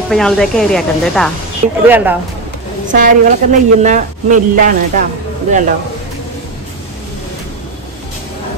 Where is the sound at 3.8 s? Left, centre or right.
Right.